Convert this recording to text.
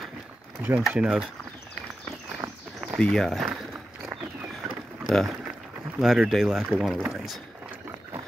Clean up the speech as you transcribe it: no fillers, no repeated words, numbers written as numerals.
Junction of the latter-day Lackawanna lines.